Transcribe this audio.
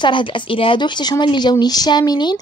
هاد الأسئلة هادو حيت هما اللي جاوني شاملين.